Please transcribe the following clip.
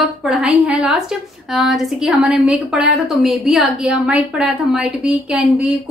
पढ़ाई है लास्ट, जैसे कि हमने मेक पढ़ाया था तो मे बी आ गया, माइट पढ़ाया था might be, can be,